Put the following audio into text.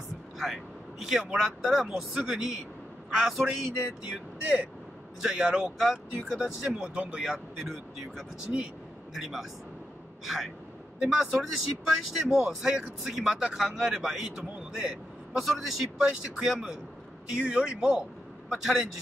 はい。意見をもらったらもうすぐに、あ、それいいねって言って、じゃあやろうかっていう形でもうどんどんやってるっていう形になります。はい。で、まあそれで失敗しても最悪次また考えればいいと思うので、まあそれで失敗して悔やむっていうよりも、まあチャレンジ。